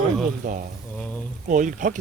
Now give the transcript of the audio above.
본다. 이렇게 바퀴.